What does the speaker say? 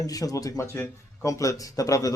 70 zł macie komplet naprawdę.